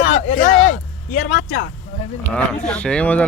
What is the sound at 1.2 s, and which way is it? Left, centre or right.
Speech, left.